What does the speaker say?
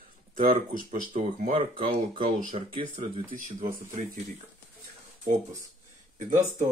Та аркуш поштових марок Калуш Оркестра 2023 рік. Опис. 15.